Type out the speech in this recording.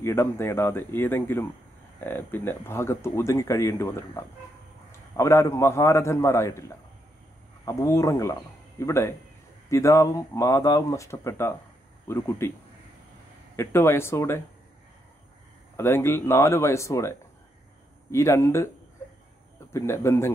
ഇടം നേടാതെ ഏതെങ്കിലും പിന്നെ ഭാഗത്ത് ഒതുങ്ങിക്കഴിയേണ്ടി വന്നിട്ടുണ്ടാകും. അവരാരും മഹാരഥന്മാരായിട്ടില്ല, അപൂർവങ്ങളാണ്. ഇവിടെ പിതാവും മാതാവും നഷ്ടപ്പെട്ട ഒരു കുട്ടി 8 വയസ്സോടെ അതല്ലെങ്കിൽ 4 വയസ്സോടെ ഈ രണ്ട് പിന്നെ ബന്ധങ്ങൾ.